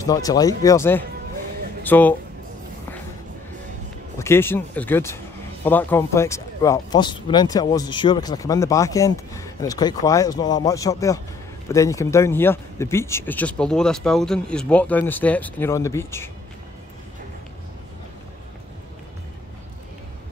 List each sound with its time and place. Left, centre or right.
0.0 s speech: centre
4.2 s speech: centre